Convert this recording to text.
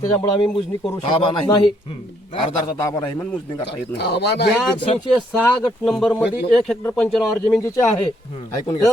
त्याच्यामुळे आम्ही मोजणी करू शकत नाही. अर्धाचा ताबा नाही म्हणून मोजणी करता येत नाही. या 306 गट नंबर मध्ये 1 हेक्टर 95 आर जमीन जिची आहे. ऐकून घ्या.